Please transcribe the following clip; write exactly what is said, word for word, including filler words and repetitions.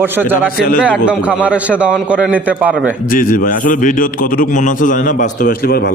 অবশ্যই যারা কিনবে একদম খামার এসে দহন করে নিতে পারবে। জি জি ভাই, আসলে ভিডিও কতটুকু মনে হচ্ছে জানি না, বাস্তবে আসলে ভালো।